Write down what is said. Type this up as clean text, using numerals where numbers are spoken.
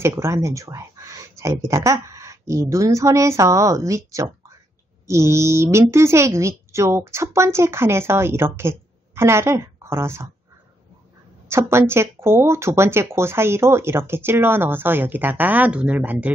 색으로 하면 좋아요. 자, 여기다가 이 눈선에서 위쪽, 이 민트색 위쪽 첫 번째 칸에서 이렇게 하나를 걸어서 첫 번째 코, 두 번째 코 사이로 이렇게 찔러 넣어서 여기다가 눈을 만들.